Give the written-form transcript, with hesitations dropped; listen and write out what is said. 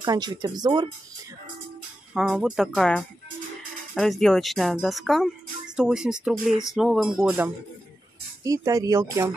Заканчивать обзор. Вот такая разделочная доска 180 рублей, с Новым годом. И тарелки.